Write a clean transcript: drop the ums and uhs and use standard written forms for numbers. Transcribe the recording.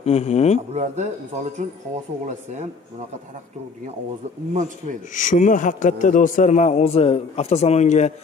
Bularda misol uchun havo sovuqlashsa ham bunaqa taraq turuq degan ovozlar umuman chiqmaydi. Shumi haqiqatda, do'stlar, men o'zi avtosalonga.